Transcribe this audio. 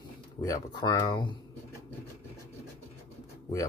We have a crown. We have